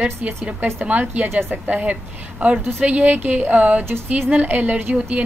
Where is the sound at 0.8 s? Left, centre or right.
Right.